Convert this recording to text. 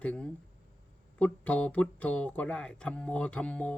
ถึง พุทโธพุทโธก็ได้ธัมโมธัมโม